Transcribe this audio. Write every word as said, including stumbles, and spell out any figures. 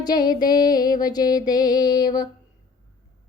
जय देव जय देव.